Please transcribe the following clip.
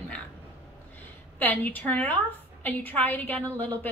Mat. Then you turn it off and you try it again a little bit.